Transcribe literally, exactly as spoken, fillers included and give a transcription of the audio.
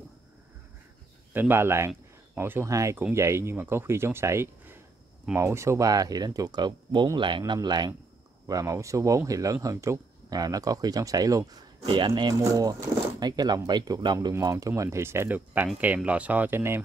Đến ba lạng. Mẫu số hai cũng vậy nhưng mà có khuy chống sảy. Mẫu số ba thì đánh chuột cỡ bốn lạng, năm lạng. Và mẫu số bốn thì lớn hơn chút, à, nó có khuy chống sảy luôn. Thì anh em mua mấy cái lồng bẫy chuột đồng đường mòn cho mình thì sẽ được tặng kèm lò xo cho anh em.